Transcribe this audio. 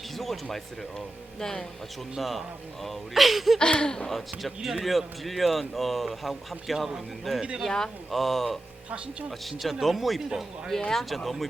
비속어를 좀 많이 쓰래요. 네. 아 존나 우리 진짜 빌리언 함께 하고 있는데 야. 아 진짜 너무 이뻐. Yeah. 진짜 너무.